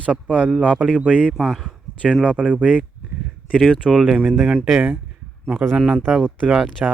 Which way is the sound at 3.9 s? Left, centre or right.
Right.